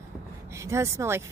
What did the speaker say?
It does smell like